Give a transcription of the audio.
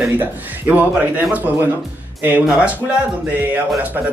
Y bueno, por aquí tenemos, pues bueno, una báscula donde hago las patatas.